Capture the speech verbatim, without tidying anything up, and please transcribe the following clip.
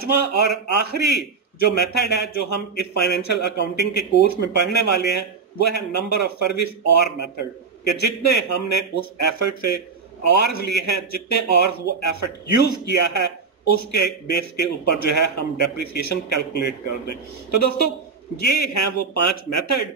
और आखिरी जो मेथड है जो हम इस फाइनेंशियल अकाउंटिंग के कोर्स में पढ़ने वाले हैं वो है number of service hour method, कि जितने हमने उस एसेट से आवर्स लिए हैं, जितने आवर्स वो एसेट यूज किया है, उसके बेस के ऊपर जो है हम डेप्रिसिएशन कैलकुलेट कर दें। तो दोस्तों ये हैं वो पांच मेथड।